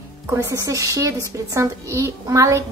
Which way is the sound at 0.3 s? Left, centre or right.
Right.